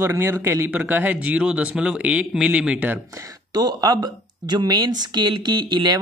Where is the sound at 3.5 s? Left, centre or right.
Right.